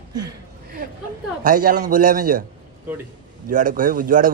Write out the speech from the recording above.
ଭାଇ, ଚାଲନ୍ତୁ ବୁଲିବା ପାଇଁ ଯିବା। କୋଉଠି? ଯୁଆଡ଼େ କହିବୁ, ଯୁଆଡ଼େ।